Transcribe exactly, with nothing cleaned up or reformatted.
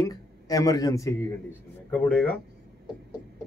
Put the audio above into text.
Emergency की condition में। कब उड़ेगा?